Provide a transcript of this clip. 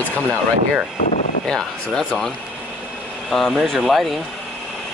It's coming out right here. Yeah, so that's on. There's your lighting.